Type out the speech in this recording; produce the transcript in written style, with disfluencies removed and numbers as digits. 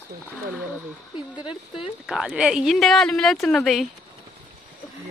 കാല് ഈന്റെ കാലുമില വെച്ചിരുന്നതേ.